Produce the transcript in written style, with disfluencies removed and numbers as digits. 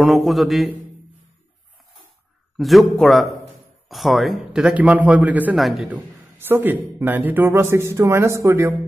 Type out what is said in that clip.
বৰ্ণকো যদি যোগ কৰা হয়, তেতিয়া কিমান হয় বুলি কৈছে? 92। চ' কি 92ৰ পৰা 62 মাইনাছ কৰি দিয়ক।